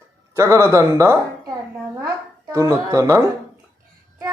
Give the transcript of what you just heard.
চাকারাদান্ডা তুনতনাং।